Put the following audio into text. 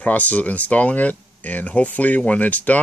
Process of installing it, and hopefully when it's done,